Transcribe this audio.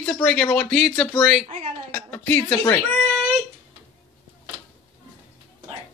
Pizza break, everyone. Pizza break. I got it. Pizza break. Break.